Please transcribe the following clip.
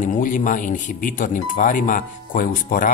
Uljima i inhibitornim tvarima koje usporavaju.